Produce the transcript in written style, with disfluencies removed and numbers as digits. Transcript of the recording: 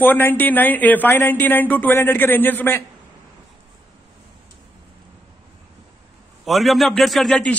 499, 599 to 1200 के ranges में। और भी हमने अपडेट्स कर दिया। टी।